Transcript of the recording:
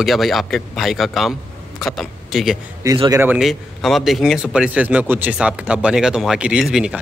हो गया भाई आपके भाई का काम ख़त्म, ठीक है। रील्स वगैरह बन गई। हम आप देखेंगे सुपर स्पेस में कुछ हिसाब किताब बनेगा तो वहाँ की रील्स भी निकाल।